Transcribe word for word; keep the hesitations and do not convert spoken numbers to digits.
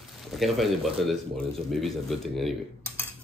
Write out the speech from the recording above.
I can't find the butter this morning, so maybe it's a good thing anyway.